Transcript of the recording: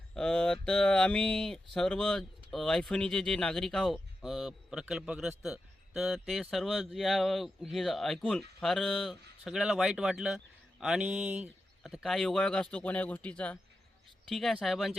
तर आम्ही सर्व वायफणीचे जे नागरिक आहो प्रकल्पग्रस्त, तर ते सर्व या हे ऐकून फार सगळ्याला वाईट वाटलं. आणि आता काय योगायोग असतो कोण्या गोष्टीचा, ठीक आहे साहेबांच्या.